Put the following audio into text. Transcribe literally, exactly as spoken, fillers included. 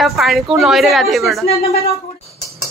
ପାଣି କୋଉ ନଈରେ ଗାଧେଇ ପଡ।